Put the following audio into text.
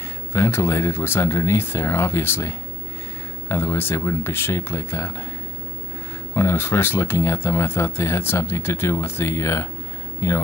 Ventilated was underneath there, obviously. Otherwise they wouldn't be shaped like that. When I was first looking at them, I thought they had something to do with the, you know,